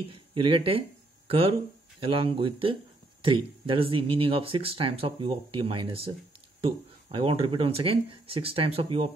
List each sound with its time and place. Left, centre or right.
0.1 s speech: centre